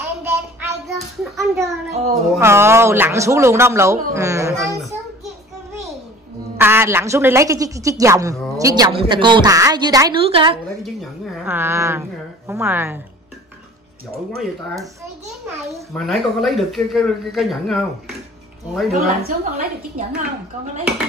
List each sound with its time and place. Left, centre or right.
0.0 s child singing: centre
1.5 s a woman's voice: centre
6.6 s a woman's voice: centre
10.8 s a woman's voice: centre
15.9 s a man's voice: centre
19.0 s a woman's voice: right